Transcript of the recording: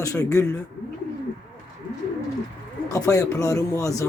Arkadaşlar güllü. Kafa yapıları muazzam.